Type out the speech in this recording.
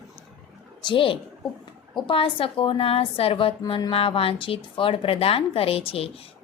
જે ઉપાસકોના સર્વમનમાં વાંછિત ફળ પ્રદાન કરે છે.